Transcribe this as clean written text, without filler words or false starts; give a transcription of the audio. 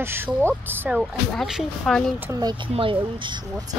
Shorts, so I'm actually planning to make my own shorts.